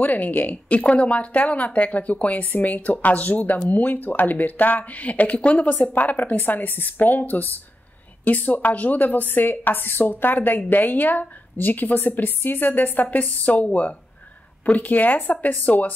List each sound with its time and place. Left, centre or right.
0.0 s speech: left